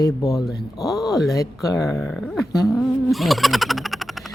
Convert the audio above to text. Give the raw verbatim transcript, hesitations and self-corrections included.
Bollen. Oh, lekker.